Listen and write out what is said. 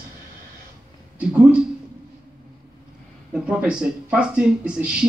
The good? The Prophet said, fasting is a shield.